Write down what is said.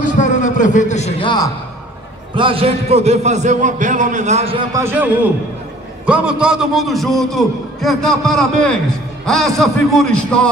Esperando a prefeita chegar para a gente poder fazer uma bela homenagem a Pajeú. Vamos todo mundo junto cantar parabéns a essa figura histórica.